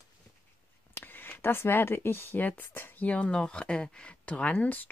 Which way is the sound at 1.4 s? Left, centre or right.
Left.